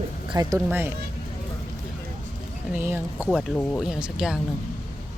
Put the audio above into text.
ขายต้นไม้ อันนี้ยังขวดโหลอหย่างสักอย่างหนึ่ง